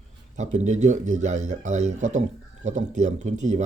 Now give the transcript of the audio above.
ถ้าเป็นเยอะๆใหญ่ๆอะไรก็ต้องเตรียมพื้นที่ไว้